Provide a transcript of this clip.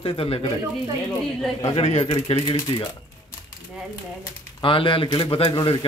ಅಲ್ಲಿ ಆ ಕಡೆ ಆ ಕಡೆ ಕೆಳಗೆ ಇಳಿತು ಈಗ. ಅಲ್ಲಿ ಅಲ್ಲಿ ಕೆಳಗೆ ಬರ್ತಾಯ್ತು ನೋಡಿ.